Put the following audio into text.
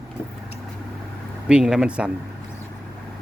วิ่งแล้วมันสั่น